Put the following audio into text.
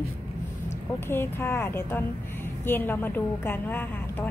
โอเคค่ะ เดี๋ยวตอนเย็นเรามาดูกันว่าอาหารตอน